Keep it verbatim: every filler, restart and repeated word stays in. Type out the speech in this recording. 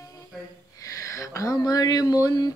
আমার মন।